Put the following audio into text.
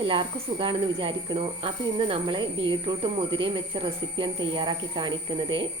എല്ലാവർക്കും സുഖമാണെന്ന് വിചാരിക്കണു. അപ്പോൾ ഇന്ന് നമ്മൾ ബീട്രൂട്ടും മുതിരയും വെച്ച റെസിപ്പിയാണ് തയ്യാറാക്കി കാണിക്കുന്നത്.